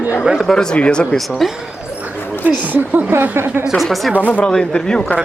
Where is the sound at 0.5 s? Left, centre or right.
Centre.